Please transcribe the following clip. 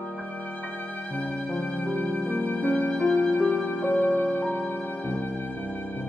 (no speech)